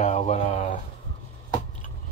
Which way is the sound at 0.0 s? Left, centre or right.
Left.